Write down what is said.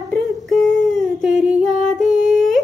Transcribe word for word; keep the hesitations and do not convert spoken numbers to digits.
காற்றுக்கு தெரியாதே.